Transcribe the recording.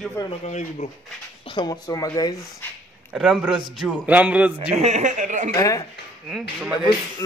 Unakanga hivi, bro. So my guys, Rambros juu. Ramrose juu. So my guys.